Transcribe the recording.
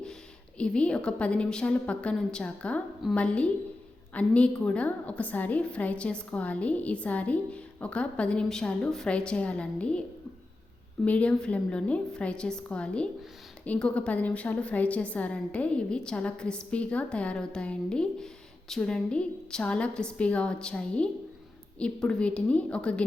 ఇవి ఒక 10 నిమిషాలు పక్కనుంచాక మళ్ళీ అన్నీ కూడా ఒకసారి ఫ్రై చేసుకోవాలి. ఈసారి ఒక 10 నిమిషాలు ఫ్రై చేయాలండి. మీడియం ఫ్లేమ్లోనే ఫ్రై చేసుకోవాలి. ఇంకొక 10 నిమిషాలు ఫ్రై చేశారంటే ఇవి చాలా క్రిస్పీగా తయారవుతాయండి. చూడండి, చాలా క్రిస్పీగా వచ్చాయి. ఇప్పుడు వీటిని ఒక